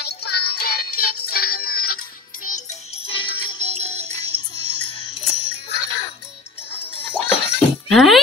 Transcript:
Ay!